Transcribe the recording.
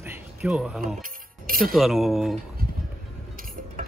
今日はちょっと。